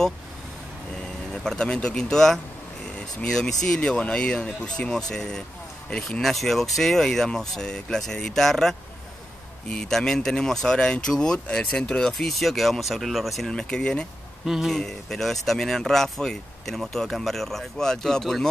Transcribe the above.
Departamento Quinto A, es mi domicilio, bueno, ahí donde pusimos el gimnasio de boxeo, ahí damos clases de guitarra. Y también tenemos ahora en Chubut el centro de oficio, que vamos a abrirlo recién el mes que viene, pero es también en Raffo y tenemos todo acá en Barrio Raffo. Tal cual, todo a pulmón.